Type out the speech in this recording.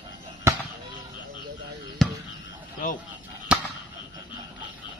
Vô.